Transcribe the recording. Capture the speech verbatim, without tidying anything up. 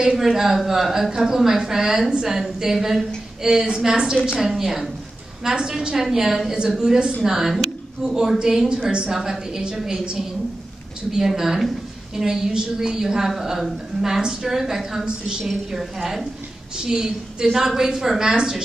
Favorite of uh, a couple of my friends and David is Master Chen Yen. Master Chen Yen is a Buddhist nun who ordained herself at the age of eighteen to be a nun. You know, usually you have a master that comes to shave your head. She did not wait for a master.